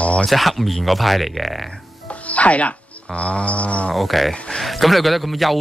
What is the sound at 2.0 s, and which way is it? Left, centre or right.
Speech, left.